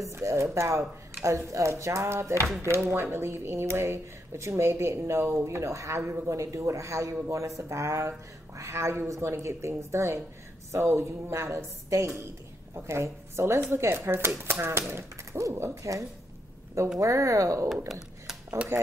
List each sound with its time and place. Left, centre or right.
0.0 s a woman's voice: right